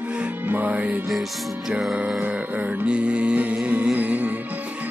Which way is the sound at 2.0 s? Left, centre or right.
Centre.